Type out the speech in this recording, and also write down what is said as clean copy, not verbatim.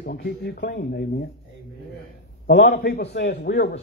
Going to keep you clean, amen. Amen. A lot of people say we're